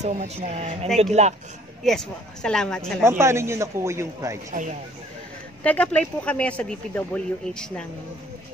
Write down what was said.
So much, ma'am. And good Thank you. luck. Yes po. Salamat, salamat. Ma'am, paano nyo nakuha yung project? Ayan. Nag-apply po kami sa DPWH ng